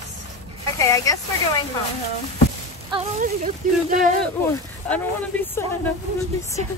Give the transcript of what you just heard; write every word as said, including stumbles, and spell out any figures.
Okay, I guess we're going home. Home. I don't want to go through that. I don't want to be sad. I don't want to be sad.